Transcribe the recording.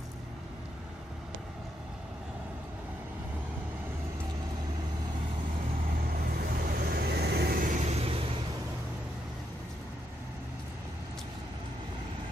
(no speech)